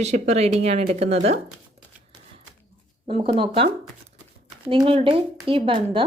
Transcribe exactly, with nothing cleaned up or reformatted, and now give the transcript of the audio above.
Ship reading ആണ് എടുക്കുന്നത്. നമുക്ക് നോക്കാം, നിങ്ങളുടെ ഈ ബന്ധം.